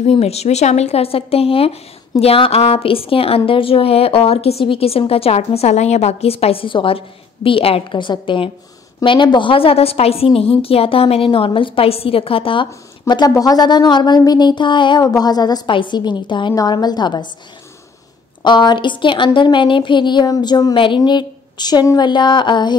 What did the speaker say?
हुई मिर्च भी शामिल कर सकते हैं, या आप इसके अंदर जो है और किसी भी किस्म का चाट मसाला या बाकी स्पाइसेस और भी ऐड कर सकते हैं। मैंने बहुत ज़्यादा स्पाइसी नहीं किया था, मैंने नॉर्मल स्पाइसी रखा था, मतलब बहुत ज़्यादा नॉर्मल भी नहीं था है और बहुत ज़्यादा स्पाइसी भी नहीं था, नॉर्मल था बस। और इसके अंदर मैंने फिर ये जो मैरिनेशन वाला।